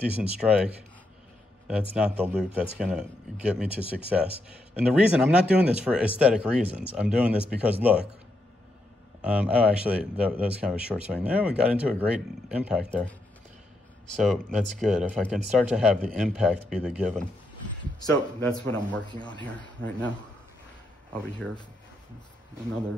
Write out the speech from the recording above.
Decent strike. That's not the loop that's going to get me to success. And the reason, I'm not doing this for aesthetic reasons. I'm doing this because, look, oh, actually, that was kind of a short swing. There, we got into a great impact there. So that's good. If I can start to have the impact be the given. So that's what I'm working on here right now. I'll be here another.